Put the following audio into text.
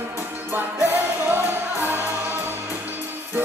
Mà đêm tối.